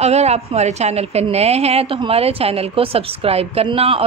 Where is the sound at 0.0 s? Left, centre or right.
Right.